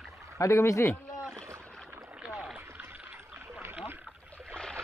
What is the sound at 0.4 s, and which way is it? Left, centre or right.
Speech, left.